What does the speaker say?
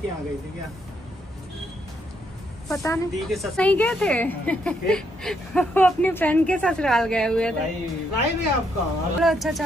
आ गई थी क्या? पता नहीं। नहीं गए थे, वो अपनी फ्रेंड के ससुराल गए हुए थे। भाई भी आपका। चलो अच्छा।